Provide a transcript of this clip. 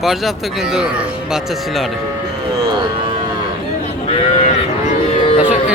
পর্যাপ্ত কিন্তু বাচ্চা ছিল অনেক। দর্শক।